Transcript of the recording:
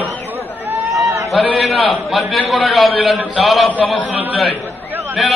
సరైన మద్యం కూడా కాదు. ఇలాంటి చాలా సమస్యలు వచ్చాయి. నేను